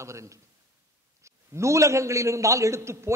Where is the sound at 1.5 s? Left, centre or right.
Right.